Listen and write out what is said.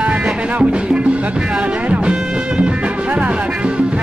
ደህና ሁኚ፣ በቃ ደህና ሁኚ። ተራራቅን።